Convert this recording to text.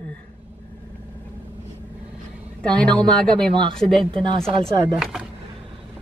Tangin ng umaga, may mga aksidente na sa kalsada.